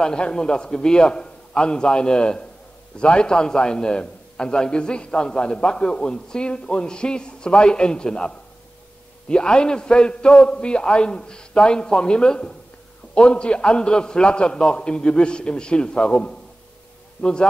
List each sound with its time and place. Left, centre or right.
0.0 s a man's voice: centre